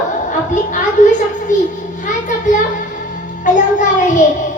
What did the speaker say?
आपली आत्मशक्ती हाच आपला अलंकार आहे.